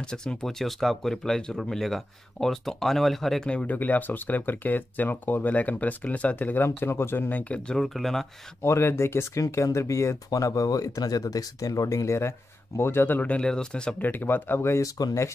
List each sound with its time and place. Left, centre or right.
0.0 s speech: centre
3.4 s speech: centre
7.8 s speech: centre
8.6 s speech: left
12.2 s speech: left
13.4 s speech: centre
13.9 s speech: left
14.8 s speech: left